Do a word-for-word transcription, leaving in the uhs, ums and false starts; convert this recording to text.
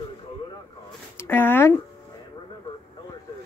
And